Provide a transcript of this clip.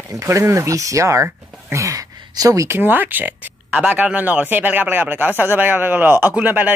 And put it in the VCR so we can watch it.